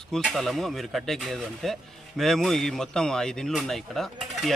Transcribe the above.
School స్థలము మీరు కట్టేకి లేదు అంటే మేము ఈ మొత్తం 5 ఇండ్లు ఉన్నాయి ఇక్కడ. ఈ